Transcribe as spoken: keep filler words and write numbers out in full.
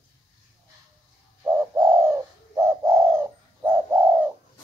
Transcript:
(no speech)